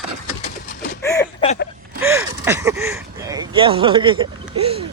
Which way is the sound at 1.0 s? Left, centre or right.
Centre.